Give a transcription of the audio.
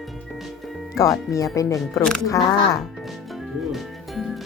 กอดเมียไปหนึ่งกลุ่มค่ะ Good.